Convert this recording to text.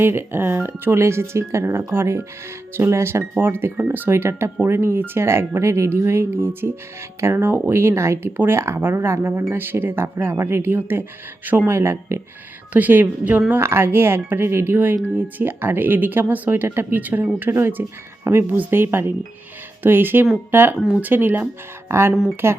চলে এসেছি, কেননা ঘরে চলে আসার পর দেখুন সোয়েটারটা পরে নিয়েছি আর একবারে রেডি হয়েই নিয়েছি, কেননা ওই নাইটি পরে আবারও রান্নাবান্না সেরে তারপরে আবার রেডি হতে সময় লাগবে। তো সেই জন্য আগে একবারে রেডি হয়ে নিয়েছি। আর এদিকে আমার সোয়েটারটা পিছনে উঠে রয়েছে, আমি বুঝতেই পারিনি। তো এসে মুখটা মুছে নিলাম আর মুখে।